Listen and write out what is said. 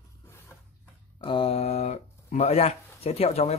Mở ra giới thiệu cho mấy.